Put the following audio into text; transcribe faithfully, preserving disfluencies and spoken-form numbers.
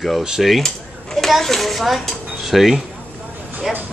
Go, see? It does a bullseye. See? Yep.